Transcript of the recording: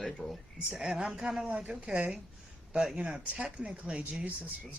April. And I'm kind of like, okay. But, you know, technically Jesus was